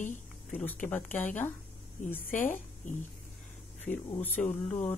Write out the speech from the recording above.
फिर उसके बाद क्या आएगा? ई से ई, फिर ऊ से उल्लू और।